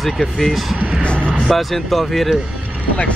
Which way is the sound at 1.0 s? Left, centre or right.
Left.